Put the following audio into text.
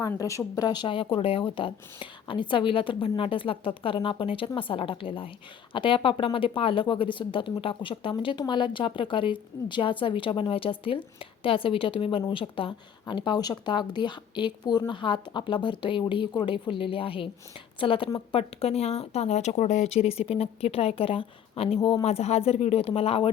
पांढऱ्या शुभ्र अशा या कुरडया होतात आणि चवीला तर भन्नाटच लागतात, कारण आपण याच्यात मसाला टाकलेला आहे. आता या पापडामध्ये पालक वगैरे सुद्धा तुम्ही टाकू शकता, म्हणजे तुम्हाला ज्या प्रकारे ज्या चवीच्या बनवायच्या असतील त्या चवीच्या तुम्ही बनवू शकता. आणि पाहू शकता अगदी एक पूर्ण हात आपला भरतो एवढी ही कुरडई फुललेली आहे. चला तर मग पटकन ह्या तांदळाच्या कुरडयाची रेसिपी नक्की ट्राय करा. आणि हो, माझा हा जर व्हिडिओ तुम्हाला आवडला